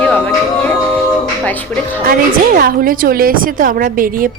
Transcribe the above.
বাবাকে দিয়ে পায়েস করে। আর এই যে রাহুলও চলে এসেছে, তো আমরা বেরিয়ে।